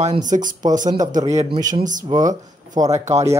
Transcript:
6% of the readmissions were for a cardiac.